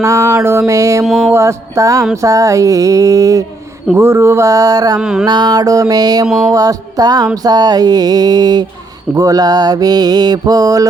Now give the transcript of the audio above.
నాడు మేము వస్తాం సాయి, గురువారం నాడు మేము వస్తాం సాయి, గులాబీ పూలు.